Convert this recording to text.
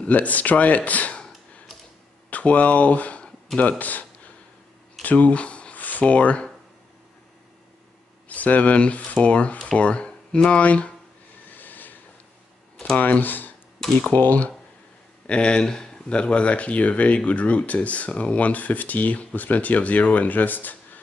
Let's try it. 12.247449 times equal, and that was actually a very good route. It's 150 with plenty of zero and just